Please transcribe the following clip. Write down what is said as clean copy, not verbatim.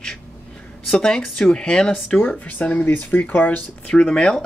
So thanks to Hannah Stewart for sending me these free cards through the mail.